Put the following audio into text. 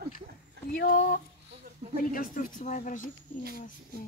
Jo, paní Kastrovcová je vražedkyně vlastně.